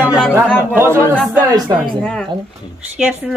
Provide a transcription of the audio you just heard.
Rahmat. Hojona sizdan eshitamiz. Xush kelibsizlar.